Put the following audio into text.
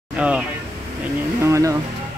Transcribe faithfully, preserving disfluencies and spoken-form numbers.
Oh, ganyan yung ano.